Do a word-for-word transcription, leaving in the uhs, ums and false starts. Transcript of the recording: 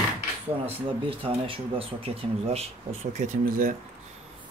Sonrasında bir tane şurada soketimiz var. O soketimize.